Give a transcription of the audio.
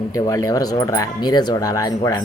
ఉంటే వాళ్ళు ఎవరు చూడరా, మీరే చూడాలా అని కూడా.